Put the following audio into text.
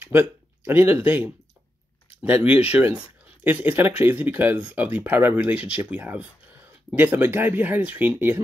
But at the end of the day, that reassurance is kind of crazy because of the para relationship we have. Yes, I'm a guy behind the screen. Yes, I'm